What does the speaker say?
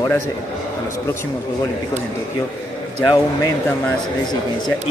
Ahora a los próximos Juegos Olímpicos en Tokio ya aumenta más la exigencia.